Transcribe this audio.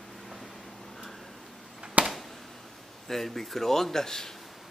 El microondas.